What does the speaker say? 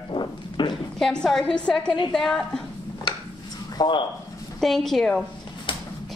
Okay, I'm sorry, who seconded that? Thank you.